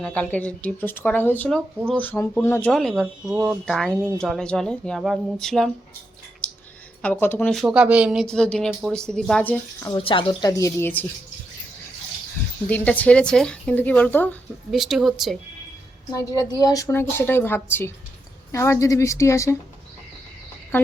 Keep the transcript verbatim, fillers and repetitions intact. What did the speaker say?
কালকে ডিফ্রোস্ট করা হয়েছিল, পুরো সম্পূর্ণ জল, এবার পুরো ডাইনিং জলে জলে। আবার মুছলাম, আবার কতক্ষণে শোকাবে, এমনিতে তো দিনের পরিস্থিতি বাজে। আবার চাদরটা দিয়ে দিয়েছি। দিনটা ছেড়েছে, কিন্তু কি বলতো বৃষ্টি হচ্ছে, নাইটিটা দিয়ে আসবো নাকি সেটাই ভাবছি। আবার যদি বৃষ্টি আসে।